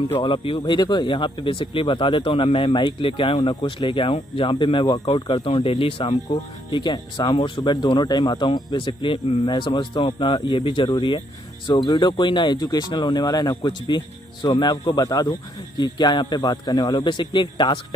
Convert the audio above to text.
To all of you. भाई देखो यहाँ पे बेसिकली बता देता हूँ ना, मैं माइक लेके आया हूँ ना कुछ लेके आया हूँ। जहाँ पे मैं वर्कआउट करता हूँ डेली शाम को, ठीक है, शाम और सुबह दोनों टाइम आता हूँ। बेसिकली मैं समझता हूँ अपना ये भी ज़रूरी है। सो वीडियो कोई ना एजुकेशनल होने वाला है ना कुछ भी। सो मैं आपको बता दूँ कि क्या यहाँ पे बात करने वाला हूँ। बेसिकली एक टास्क।